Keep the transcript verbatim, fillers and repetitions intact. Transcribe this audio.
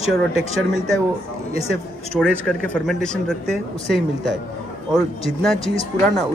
और टेक्सचर मिलता है वो ऐसे स्टोरेज करके फर्मेंटेशन रखते हैं उससे ही मिलता है। और जितना चीज़ पुराना।